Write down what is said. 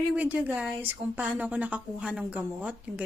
With you guys kung paano ako nakakuha ng gamot, yung